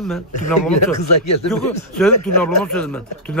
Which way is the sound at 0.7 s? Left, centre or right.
Left.